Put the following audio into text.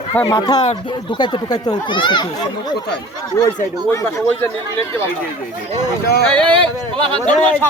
হয়, মাথা ঢুকাইতে ঢুকাইতে ওই পরিস্থিতি হয়েছে। কোথায়? ওই সাইডে, ওই পাশে, ওই যে নীল।